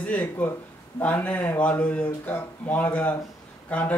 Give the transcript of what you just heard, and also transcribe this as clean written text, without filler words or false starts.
ఎక్కువ దాన్నే వాళ్ళు మామూలుగా కాంట్రాక్ట్.